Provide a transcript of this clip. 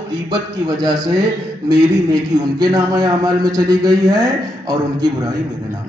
गीबत की वजह से मेरी नेकी उनके नामा अमाल में चली गई है और उनकी बुराई मेरे नाम।